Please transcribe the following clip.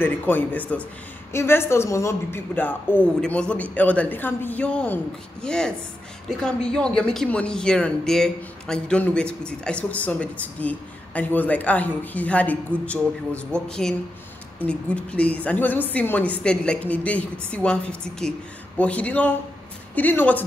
They call investors. Investors must not be people that are old. They must not be elderly. They can be young. Yes, they can be young. You're making money here and there, and you don't know where to put it. I spoke to somebody today, and he was like, he had a good job. He was working in a good place, and he was even seeing money steady. Like in a day, he could see 150K, but he didn't know what to